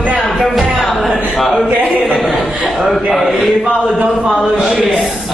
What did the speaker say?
Down, come down. Okay. Okay. You follow, don't follow shoes.